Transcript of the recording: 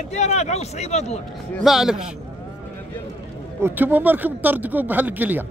دي رابعه وصعيبه الله. ما عليكش. وأنتم مالكم طردقوا بحال القليه.